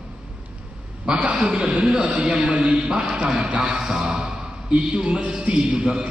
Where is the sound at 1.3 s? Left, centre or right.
Right.